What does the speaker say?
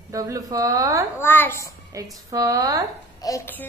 W for Watch. X for X.